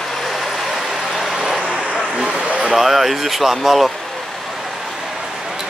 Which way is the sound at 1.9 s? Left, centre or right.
Centre.